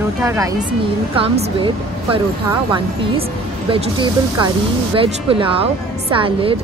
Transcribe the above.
Parotha rice meal comes with parotha, one piece, vegetable curry, veg pulao, salad,